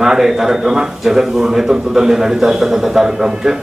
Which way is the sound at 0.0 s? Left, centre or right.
Centre.